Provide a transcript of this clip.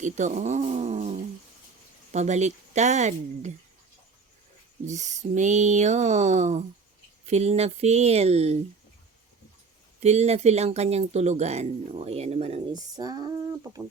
Ito, oh. Pabaliktad. Diyos mio. Feel na feel. Feel na feel ang kanyang tulugan. O, ayan naman ang isa. Papunta.